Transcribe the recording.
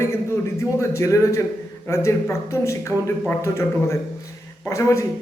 কিন্তু রীতিমতো জেলে রয়েছেন রাজ্যের প্রাক্তন শিক্ষামন্ত্রী পার্থ চট্টোপাধ্যায়। পাশাপাশি।